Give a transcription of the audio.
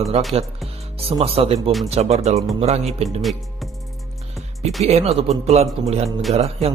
Rakyat semasa tempoh mencabar dalam memerangi pandemik. PPN ataupun Pelan Pemulihan Negara yang